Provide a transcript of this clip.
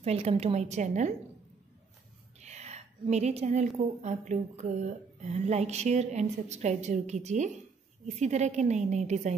Welcome to my channel. मेरे channel को आप लोग like, share and subscribe जरूर कीजिए इसी तरह के नए नए डिज़ाइन।